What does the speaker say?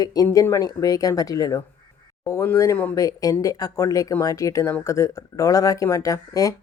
Indian money ഉപയോഗിക്കാൻ പറ്റില്ലല്ലോ. പോകുന്നതിന് മുമ്പേ എന്റെ അക്കൗണ്ടിലേക്ക് മാറ്റിയിട്ട് നമുക്കത് ഡോളറാക്കി മാറ്റാം.